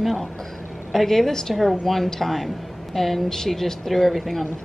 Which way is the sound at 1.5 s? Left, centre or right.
Centre.